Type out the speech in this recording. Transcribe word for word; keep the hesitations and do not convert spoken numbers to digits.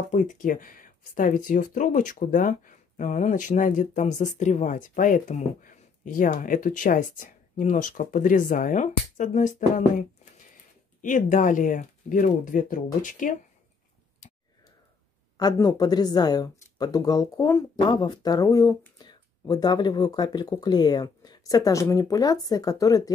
Попытки вставить ее в трубочку, да, она начинает где-то там застревать. Поэтому я эту часть немножко подрезаю с одной стороны. И далее беру две трубочки. Одну подрезаю под уголком, а во вторую выдавливаю капельку клея. Вся та же манипуляция, которая